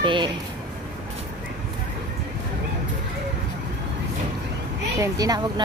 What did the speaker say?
Then, tinawag na.